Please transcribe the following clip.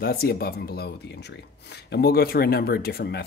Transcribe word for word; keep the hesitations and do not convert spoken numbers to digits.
That's the above and below the injury. And we'll go through a number of different methods.